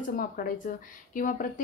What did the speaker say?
माप काढायचं किंवा प्रत्येक.